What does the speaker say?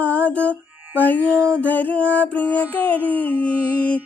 పయోధరా ప్రియకరీ.